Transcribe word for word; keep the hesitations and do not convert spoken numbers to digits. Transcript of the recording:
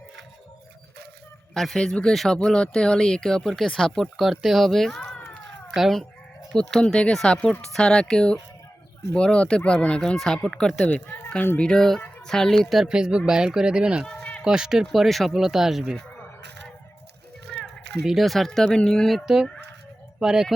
আর ফেসবুকে সফল হতে হলে একে অপরকে সাপোর্ট করতে হবে, কারণ প্রথম থেকে সাপোর্ট ছাড়া কেউ বড় হতে পারবে না। কারণ সাপোর্ট করতে হবে, কারণ ভিডিও ছাড়লেই তার ফেসবুক ভাইরাল করে দেবে না। কষ্টের পরে সফলতা আসবে। ভিডিও ছাড়তে হবে নিয়মিত। আর এখন।